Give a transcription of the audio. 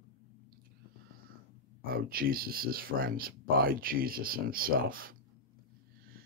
Of Jesus' friends by Jesus himself.